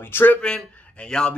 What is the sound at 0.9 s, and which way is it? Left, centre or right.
Speech, centre.